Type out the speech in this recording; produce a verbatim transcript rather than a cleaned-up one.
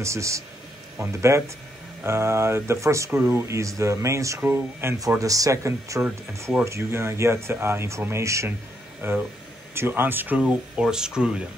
On the bed. Uh, the first screw is the main screw, and for the second, third and fourth you're gonna get uh, information uh, to unscrew or screw them.